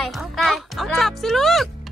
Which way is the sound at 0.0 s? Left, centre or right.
Centre.